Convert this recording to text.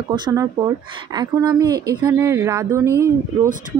কষানোর পর এখন আমি এখানে রাঁধুনি রোস্ট।